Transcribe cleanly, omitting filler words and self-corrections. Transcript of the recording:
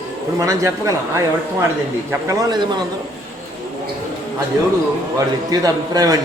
ఇప్పుడు మనం చెప్పగలం, ఎవరికి వాడిదండి చెప్పగలమా లేదా మనందరం? ఆ దేవుడు వాడి వ్యక్తిగత అభిప్రాయం అండి.